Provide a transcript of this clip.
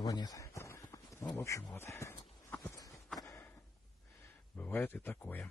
Нет. Ну, в общем, вот. Бывает и такое.